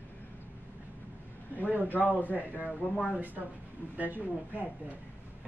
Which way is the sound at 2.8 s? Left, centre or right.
Left.